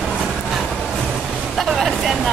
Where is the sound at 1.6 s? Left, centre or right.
Centre.